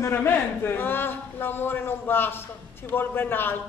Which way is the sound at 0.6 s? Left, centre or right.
Left.